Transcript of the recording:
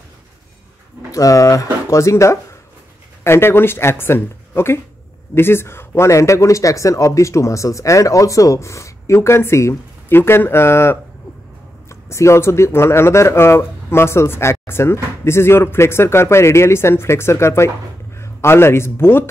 causing the antagonist action. Okay, this is one antagonist action of these two muscles. And also you can see also the one another muscles action. This is your flexor carpi radialis and flexor carpi ulnaris. Both